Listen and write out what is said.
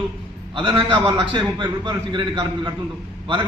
అదనంగా వాళ్ళు 1,30,000 రూపాయలు సింగరేణి కార్మికులు కడుతుంటారు. వాళ్ళకి.